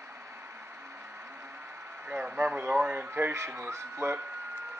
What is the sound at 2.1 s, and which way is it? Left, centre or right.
Speech, right.